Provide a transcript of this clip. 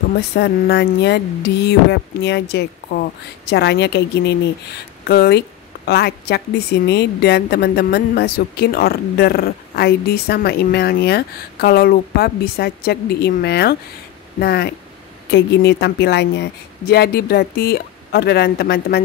Pemesanannya di webnya Jeko. Caranya kayak gini nih. Klik lacak di sini dan teman-teman masukin order ID sama emailnya. Kalau lupa bisa cek di email. Nah, kayak gini tampilannya. Jadi berarti orderan teman-teman.